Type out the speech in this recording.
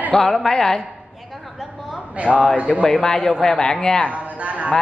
Con học lớp mấy rồi? Dạ con học lớp 4. Rồi chuẩn bị mai vô khoe bạn nha. Mai.